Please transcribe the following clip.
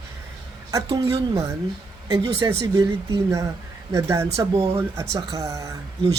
At kung yun man, and yung sensibility na danceable at saka yung